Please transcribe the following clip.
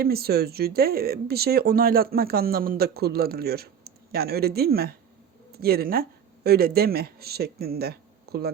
Mi sözcüğü de bir şeyi onaylatmak anlamında kullanılıyor. Yani öyle değil mi? Yerine öyle deme şeklinde kullanılıyor.